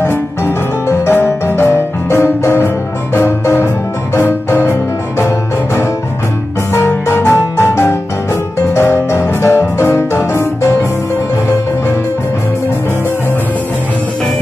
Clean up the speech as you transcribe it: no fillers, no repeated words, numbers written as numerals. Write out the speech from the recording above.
(no speech)